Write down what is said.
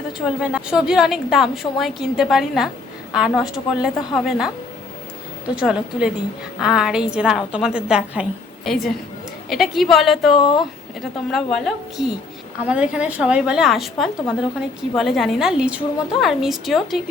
তো চলবে না। সবজির অনেক দাম, সময় কিনতে পারি না, আর নষ্ট করলে তো হবে না। তো চলো তুলে দিই। আর এই যে দাঁড়াও তোমাদের দেখাই, এই যে এটা কি বলো তো, এটা তোমরা বলো কি? আমাদের এখানে সবাই বলে আশফল, তোমাদের ওখানে কি বলে জানি না। লিচুর মতো আর মিষ্টিও ঠিক।